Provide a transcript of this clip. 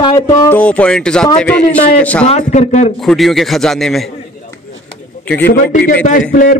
तो 2 पॉइंट जाते हुए इसी के साथ बात कर खुडियों के खजाने में, क्योंकि कबड्डी के बेस्ट प्लेयर।